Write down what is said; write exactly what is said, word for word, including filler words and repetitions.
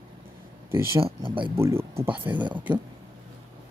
Deja, nan bay boule yo, pou pa fè erè, ok?